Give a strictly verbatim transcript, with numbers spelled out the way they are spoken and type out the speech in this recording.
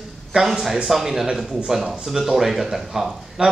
刚才上面的那个部分哦，是不是多了一个等号？那